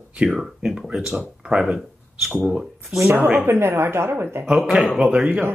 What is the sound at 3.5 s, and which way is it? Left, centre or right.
Speech, right.